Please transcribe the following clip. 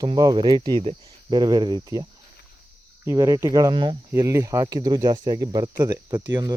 ತುಂಬ ವೆರೈಟಿ ಇದೆ, ಬೇರೆ ಬೇರೆ ರೀತಿಯ. ಈ ವೆರೈಟಿಗಳನ್ನು ಎಲ್ಲಿ ಹಾಕಿದರೂ ಜಾಸ್ತಿಯಾಗಿ ಬರ್ತದೆ ಪ್ರತಿಯೊಂದು.